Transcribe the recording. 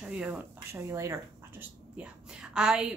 I'll show you later. Yeah. I